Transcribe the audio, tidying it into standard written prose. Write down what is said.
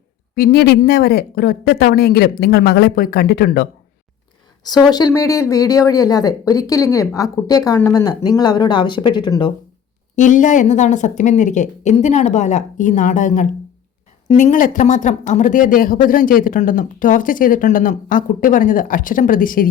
പിന്നീട് ഇന്നേ വരെ ഒരൊറ്റ തവണയെങ്കിലും നിങ്ങൾ മകളെ പോയി കണ്ടിട്ടുണ്ടോ? സോഷ്യൽ മീഡിയയിൽ വീഡിയോ വഴിയല്ലാതെ ഒരിക്കലെങ്കിലും ആ കുട്ടിയെ കാണണമെന്ന് നിങ്ങൾ അവരോട് ആവശ്യപ്പെട്ടിട്ടുണ്ടോ? ഇല്ല എന്നതാണ് സത്യമെന്നിരിക്കെ എന്തിനാണ് ബാല ഈ നാടകങ്ങൾ? നിങ്ങൾ എത്രമാത്രം അമൃതയെ ദേഹോപദ്രവം ചെയ്തിട്ടുണ്ടെന്നും ടോർച്ചർ ചെയ്തിട്ടുണ്ടെന്നും ആ കുട്ടി പറഞ്ഞത് അക്ഷരം പ്രതി ശരി.